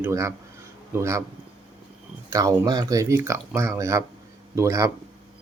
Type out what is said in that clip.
ดูนะครับ ดูนะครับ เก่ามากเลยพี่เก่ามากเลยครับ ดูนะครับ